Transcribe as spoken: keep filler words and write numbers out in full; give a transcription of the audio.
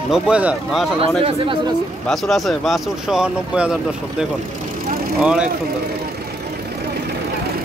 নব্বই হাজার, মাশাআল্লাহ, অনেক বাছুর আছে, বাছুর সহ নব্বই হাজার। দর্শক দেখুন অনেক সুন্দর গরু।